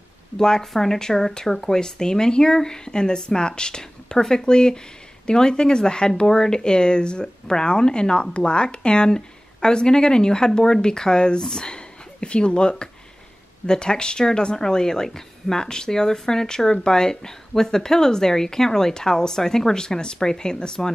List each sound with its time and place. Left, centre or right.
0.4 s speech: centre
11.7 s speech: left